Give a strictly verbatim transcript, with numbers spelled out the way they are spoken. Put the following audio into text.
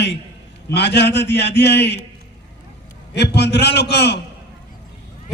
माझ्या हातात यादी आहे. हे पंधरा लोक.